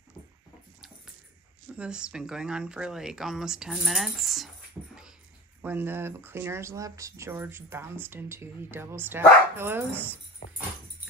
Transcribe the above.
This has been going on for like almost 10 minutes. When the cleaners left, George bounced into the double stack of pillows.